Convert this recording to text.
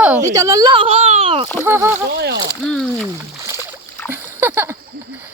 Tib co loj loj ho.